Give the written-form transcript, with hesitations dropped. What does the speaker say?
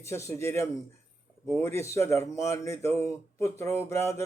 സുചിരം ഭൂരിസ്വധർമാന്വിതൗ പുത്രോ.